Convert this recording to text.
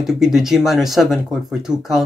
To be the G minor 7 chord for 2 counts.